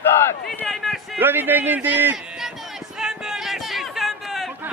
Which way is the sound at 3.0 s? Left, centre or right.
Centre.